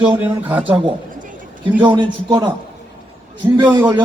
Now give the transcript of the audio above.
김정은이는 가짜고 김정은이는 죽거나 중병에 걸려.